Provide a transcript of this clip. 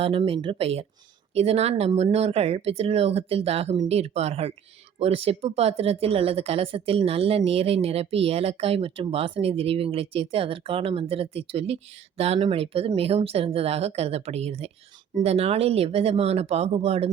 தானம் என்று பெயர். இதனால் நம் முன்னோர்கள் பித்ருலோகத்தில் தாகமின்றி இருப்பார்கள். ஒரு செப்பு பாத்திரத்தில் அல்லது கலசத்தில் நல்ல நீரை நிரப்பி ஏலக்காய் மற்றும் வாசனை திரவியங்களை சேர்த்து அதற்கான மந்திரத்தை சொல்லி தானம் அளிப்பது மிகவும் சிறந்ததாக கருதப்படுகிறது. இந்த நாளில் எவ்விதமான பாகுபாடும்.